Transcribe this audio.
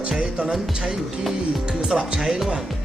ใช้ตอนนั้นใช้อยู่ที่คือสลับใช้ระหว่าง